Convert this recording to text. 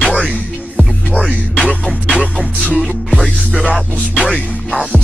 Brave, the brave. Welcome, welcome to the place that I was raised.